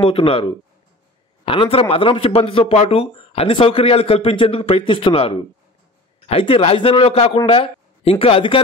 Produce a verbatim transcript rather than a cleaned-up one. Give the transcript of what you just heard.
అవుతున్నారు. అనంతరం అదనపు సిబ్బందితో పాటు అన్ని సౌకర్యాలు కల్పించేందుకు ప్రయత్నిస్తున్నారు. అయితే రాజధానిలో కాకుండా ఇంకా అధికార